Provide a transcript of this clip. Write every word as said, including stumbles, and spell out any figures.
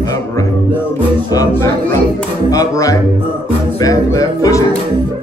Up right. Up left, right. Up right. Back left. Push it.